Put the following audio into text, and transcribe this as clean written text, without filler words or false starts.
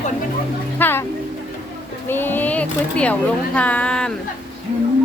ค่ะ นี่ก๋วยเตี๋ยวโรงทาน